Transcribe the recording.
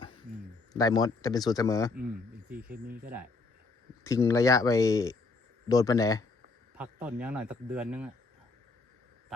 อืม ได้หมดแต่เป็นสูตรเสมอ อืมอินทรีย์เคมีก็ได้ ทิ้งระยะไปโดนไปไหน พักต้นอย่างหน่อยสักเดือนนึงอะ